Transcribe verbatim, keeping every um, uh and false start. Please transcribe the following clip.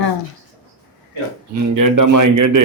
ఇంకేంటమ్మా, ఇంకేంటి?